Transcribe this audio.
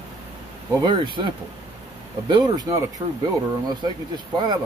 Well, very simple. A builder's not a true builder unless they can just flat out